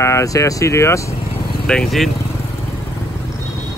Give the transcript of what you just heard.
Xe Sirius đèn zin.